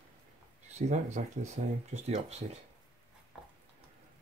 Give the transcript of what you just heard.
You see that? Exactly the same, just the opposite.